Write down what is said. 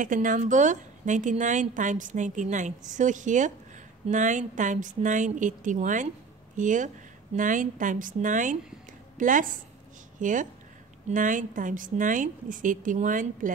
Second number, 99 times 99. So here 9 times 9, 81. Here 9 times 9 plus here 9 times 9 is 81 plus.